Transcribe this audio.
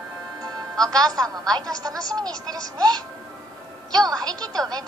お母さんも毎年楽しみにしてるしね。今日も張り切ってお弁当。